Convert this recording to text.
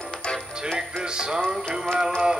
Take this song to my love.